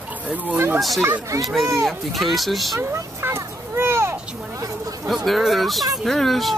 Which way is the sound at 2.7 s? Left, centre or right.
Right.